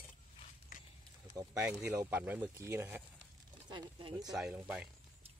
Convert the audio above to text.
แล้วก็แป้งที่เราปั่นไว้เมื่อกี้นะฮะ ใส่ ใส่ลงไป